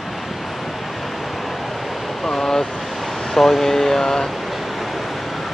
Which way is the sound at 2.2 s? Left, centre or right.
Centre.